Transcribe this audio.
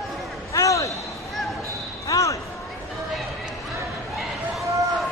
Allie! Allie!